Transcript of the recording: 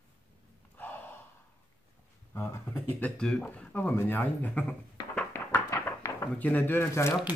Ah, il y en a deux. Ah, ouais, mais il n'y a rien. Donc il y en a deux à l'intérieur.